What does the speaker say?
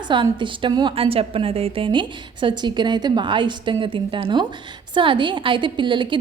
So అంత ఇష్టము అని చెప్పనదైతేని. సో చికెన్ అయితే బాగా ఇష్టంగా తింటాను. సో అది అయితే పిల్లలకి.